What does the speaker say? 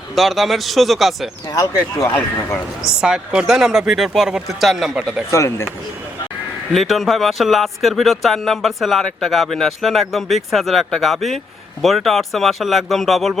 দরদামের সুযোগ আছে। হ্যাঁ, হালকা একটু আলোচনা করা যাবে। সাইড করে দেন, আমরা ভিডিওর পরবর্তী 4 নাম্বারটা দেখ। চলেন দেখুন। লিটন ভাই মাশাআল্লাহ আজকের ভিডিও 4 নাম্বার ছেলে আরেকটা গাভী নিয়ে আসলেন, একদম বিগ সাইজের একটা গাভী। বডিটা আসছে মাশাআল্লাহ একদম ডবল।